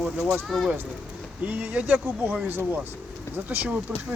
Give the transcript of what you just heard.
Для вас привезли. І я дякую Богові за вас, за те, що ви прийшли.